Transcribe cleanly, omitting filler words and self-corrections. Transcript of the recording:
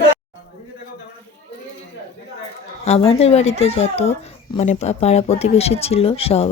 আমাদের বাড়িতে যত মানে পাড়া প্রতিবেশী ছিল সব।